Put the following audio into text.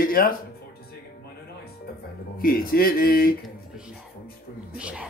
Yeah. Kitty.